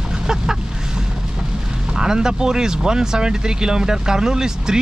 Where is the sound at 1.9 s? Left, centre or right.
Centre.